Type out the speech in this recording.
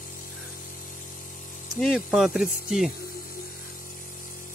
И по 30.